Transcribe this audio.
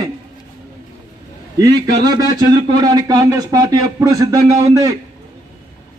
ఈ కర్ర బ్యాచ్ ఎదుర్కోవడానికి కాంగ్రెస్ పార్టీ ఎప్పుడూ సిద్ధంగా ఉంది.